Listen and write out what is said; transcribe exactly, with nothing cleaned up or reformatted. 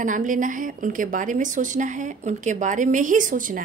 नाम लेना है, उनके बारे में सोचना है, उनके बारे में ही सोचना।